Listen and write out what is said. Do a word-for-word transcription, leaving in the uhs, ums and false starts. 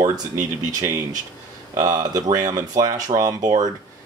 Boards that need to be changed. Uh, the RAM and flash ROM board.